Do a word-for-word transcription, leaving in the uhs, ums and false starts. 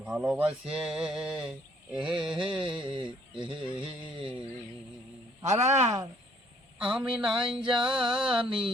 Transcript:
ভালোবাসে এ হে হে। আর আর আমি নাই জানি।